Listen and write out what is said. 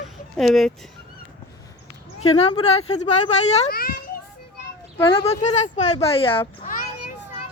Evet. Kenan Burak, hadi bay bay yap. Bana bakarak bay bay yap.